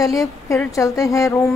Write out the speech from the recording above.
चलिए फिर चलते हैं रूम।